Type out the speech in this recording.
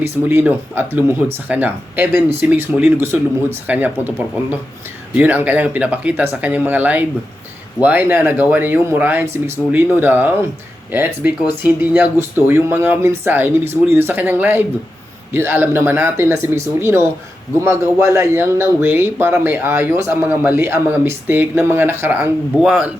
Mygz Molino at lumuhod sa kanya. Even si Mygz Molino gusto lumuhod sa kanya punto por punto. Yun ang kanyang pinapakita sa kanyang mga live. Why na nagawa niya yung murahin si Mygz Molino daw? It's because hindi niya gusto yung mga mensahe ni Mygz Molino sa kanyang live. Alam naman natin na si Mygz Molino gumagawa lang ng way para may ayos ang mga mali, ang mga mistake ng mga nakaraang buwan.